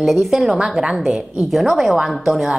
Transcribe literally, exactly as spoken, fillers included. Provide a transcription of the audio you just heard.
Le dicen lo más grande y yo no veo a Antonio David.